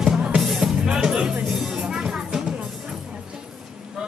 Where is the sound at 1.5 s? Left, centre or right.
Centre.